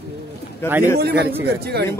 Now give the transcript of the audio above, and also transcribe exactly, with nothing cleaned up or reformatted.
आणि घरची गाडी.